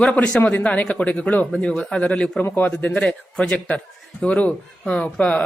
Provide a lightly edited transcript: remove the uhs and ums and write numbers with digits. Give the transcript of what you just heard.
ಇವರ ಪರಿಶ್ರಮದಿಂದ ಅನೇಕ ಕೊಡುಗೆಗಳು ಬಂದಿವೆ. ಅದರಲ್ಲಿ ಪ್ರಮುಖವಾದದ್ದೆಂದರೆ ಪ್ರೊಜೆಕ್ಟರ್. ಇವರು.